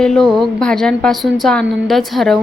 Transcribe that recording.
लोक भाज्यांपासूनचा आनंदच हरवून.